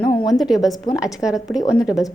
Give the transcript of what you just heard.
1 table spoon ಅಚ್ಕಾರದ ಪುಡಿ, 1 table spoon.